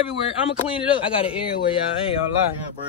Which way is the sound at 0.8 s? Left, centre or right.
Centre.